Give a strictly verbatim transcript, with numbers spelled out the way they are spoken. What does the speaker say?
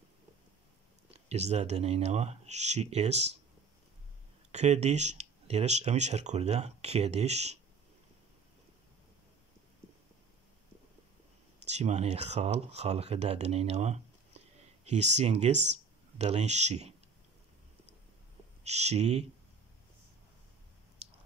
Is دادەنێینەوە. She is. Kurdish، لێرەش ئەمیش هەر کوردە. Kurdish. چیمان هەیە؟ خاڵ، خاڵەکە دادەنێینەوە. He sings، دەڵێن she. She.